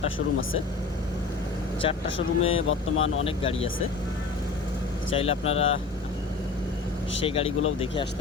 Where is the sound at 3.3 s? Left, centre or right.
Left.